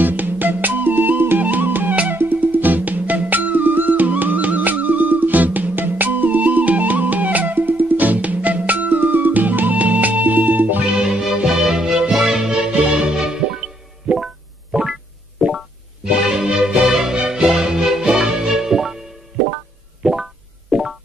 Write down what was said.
(no speech)